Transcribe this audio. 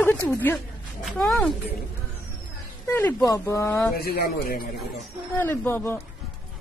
कुछ दिया। हाँ अरे बाबा, ऐसे जानवर है हमारे को तो। अरे बाबा।